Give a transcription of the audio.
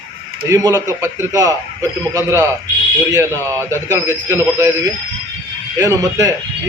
ಈ ಮೂಲಕ ಪತ್ರಿಕಾ ಗೋಷ್ಠಿ ಮುಖಾಂತರ ಇವರಿಗೆ ಅಧಿಕಾರಿಗಳಿಗೆ ಎಚ್ಚರಿಕೆಯನ್ನು ಕೊಡ್ತಾ ಇದ್ದೀವಿ. ಏನು ಮತ್ತೆ ಈ.